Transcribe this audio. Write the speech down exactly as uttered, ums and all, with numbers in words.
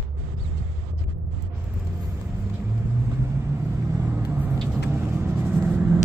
(no speech)